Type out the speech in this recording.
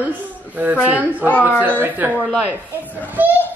Friends are for life.